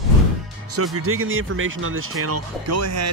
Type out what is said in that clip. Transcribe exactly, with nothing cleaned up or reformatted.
So if you're digging the information on this channel, go ahead.